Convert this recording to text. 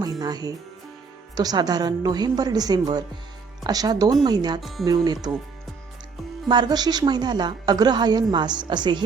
महिना आहे. तो साधारण नोव्हेंबर डिसेंबर अशा 2 महिन्यात मिळून येतो. मार्गशीर्ष महिन्याला अग्रहायन मास असेही.